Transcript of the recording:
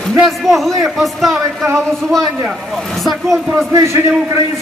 Не змогли поставити на голосування закон про знищення української.